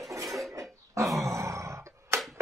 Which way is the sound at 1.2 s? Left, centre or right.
Right.